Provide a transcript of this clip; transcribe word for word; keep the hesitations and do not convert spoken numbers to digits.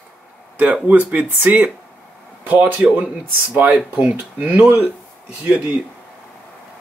Der U S B C Port hier unten zwei Punkt null, hier die